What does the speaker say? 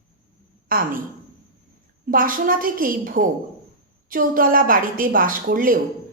আমি বাসনা থেকেই ভোগ। চৌতলা বাড়িতে বাস করলেও।